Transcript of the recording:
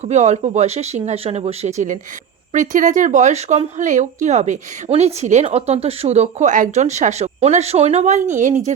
খুবই অল্প বয়সে সিংহাসনে বসিয়েছিলেন। পৃথ্বীরাজের বয়স কম হলেও কি হবে, উনি ছিলেন অত্যন্ত সুদক্ষ একজন শাসক। ওনার সৈন্যবল নিয়ে নিজের